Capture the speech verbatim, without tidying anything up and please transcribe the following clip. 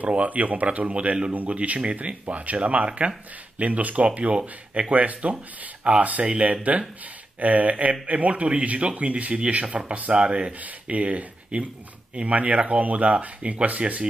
Io ho comprato il modello lungo dieci metri, qua c'è la marca, l'endoscopio è questo, ha sei L E D, eh, è, è molto rigido, quindi si riesce a far passare eh, in, in maniera comoda in qualsiasi